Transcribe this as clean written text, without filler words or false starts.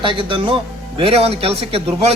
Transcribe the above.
ಆಗಿದ್ದನ್ನು ಬೇರೆ ಒಂದು ಕೆಲಸಕ್ಕೆ ದುರ್ಬಳಕೆ.